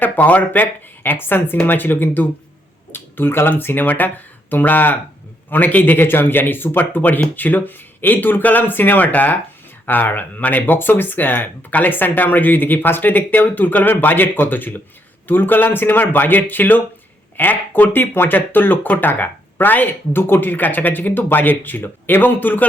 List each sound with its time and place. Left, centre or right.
0.0 s speech: left